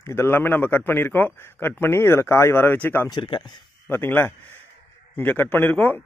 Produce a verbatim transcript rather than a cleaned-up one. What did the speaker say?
இதெல்லாமே நம்ம கட் பண்ணியிருக்கோம். கட் பண்ணி இதில் காய் வர வச்சு காமிச்சிருக்கேன். பார்த்தீங்களா? இங்கே கட் பண்ணியிருக்கோம்.